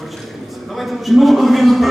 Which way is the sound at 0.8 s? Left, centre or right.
Centre.